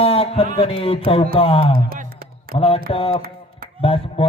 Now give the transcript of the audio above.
खणखणी चौका. मला वाटतं बॅट्स.